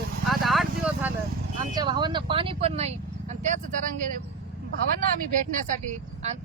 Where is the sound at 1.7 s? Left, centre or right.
Centre.